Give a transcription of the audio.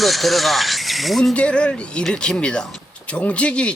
들어가 문제를 일으킵니다. 종지기.